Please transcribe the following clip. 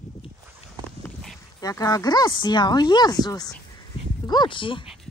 Jaka agresja, o Jezus! Gucci.